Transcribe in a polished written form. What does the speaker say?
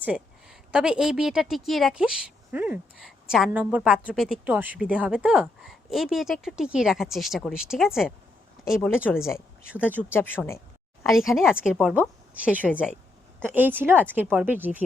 তবে এই বিয়েটা টিকিয়ে রাখিস। 4 নম্বর পাত্র পেতে একটু অসুবিধে হবে তো, এই বিয়েটা একটু টিকিয়ে রাখার চেষ্টা করিস, ঠিক আছে? এই বলে চলে যায়। সুধা চুপচাপ শোনে। আর এখানে আজকের পর্ব শেষ হয়ে যায়। তো এই ছিল আজকের পর্বের রিভিউ।